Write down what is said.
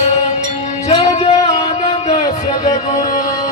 जय जय आनंद सद्गुरु.